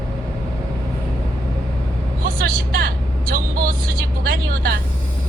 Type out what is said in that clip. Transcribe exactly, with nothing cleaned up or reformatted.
호솔 식당 정보 수집 구간이오다.